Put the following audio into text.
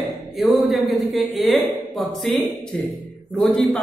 એવું જેમ કે છે કે એ પક્ષી છે. રોજી.